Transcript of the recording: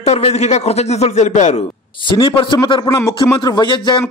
Twitter వేదికగా కృతజ్ఞతలు తెలిపారు. సినీ పరిశ్రమ తరపున ముఖ్యమంత్రి వైఎస్ జగన్.